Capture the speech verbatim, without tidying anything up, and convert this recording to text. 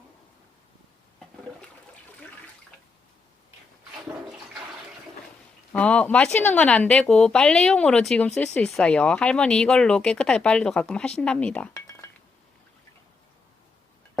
어, 마시는 건 안 되고 빨래용으로 지금 쓸 수 있어요. 할머니 이걸로 깨끗하게 빨래도 가끔 하신답니다.